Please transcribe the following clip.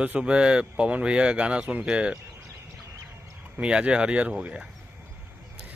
सुबह पवन भैया का गाना सुन के मियाजे हरियर हो गया।